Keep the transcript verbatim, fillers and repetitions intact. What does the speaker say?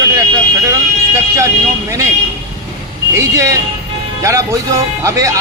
একটা federal structure নিয়ম মেনে এই যে যারা বৈধভাবে।